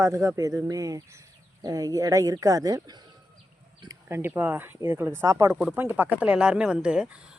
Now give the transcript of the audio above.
பாதுகாப்பு எதுவுமே இடம் இருக்காது. கண்டிப்பாக இதுகளுக்கு சாப்பாடு கொடுப்போம். இங்கே பக்கத்தில் எல்லாருமே வந்து.